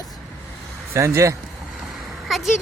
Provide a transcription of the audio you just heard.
Sence? Hacı.